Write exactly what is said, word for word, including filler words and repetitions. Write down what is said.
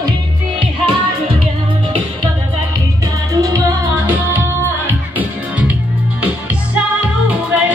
Hiti hadunya pagagat kita dua. Salugay.